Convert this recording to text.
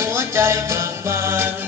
หัวใจเบิกบาน